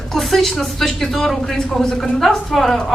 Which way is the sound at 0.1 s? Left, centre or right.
Centre.